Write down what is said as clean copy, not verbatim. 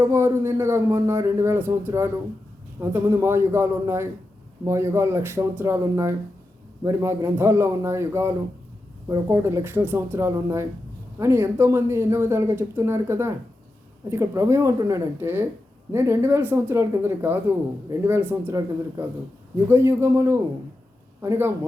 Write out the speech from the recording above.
వారు నిన్నగాక మొన్న 2000 సంవత్సరాలు, అంతకుముందు మా యుగాలు ఉన్నాయి, మా యుగాలు 1,00,000 సంవత్సరాలు ఉన్నాయి, మరి మా గ్రంథాల్లో ఉన్నాయి యుగాలు, మరి ఒక్కొక్కటి లక్షల సంవత్సరాలు ఉన్నాయి అని ఎంతోమంది ఎన్నో విధాలుగా చెప్తున్నారు కదా. అది ఇక్కడ ప్రభు ఏమంటున్నాడంటే, నేను 2000 సంవత్సరాల కిందట కాదు, 2000 సంవత్సరాల కిందట కాదు, యుగ యుగములు అనగా.